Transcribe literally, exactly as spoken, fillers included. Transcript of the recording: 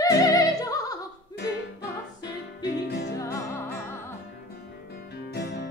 Sevilla, viva Sevilla.